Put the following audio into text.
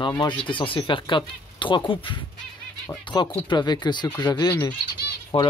Moi j'étais censé faire 3 couples. Ouais, 3 couples avec ceux que j'avais, mais voilà.